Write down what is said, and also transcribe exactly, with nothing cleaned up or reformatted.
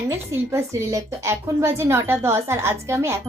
Shilpa's daily life. তো এখন বাজে নটা দশ, আর আজকে আমি এখন।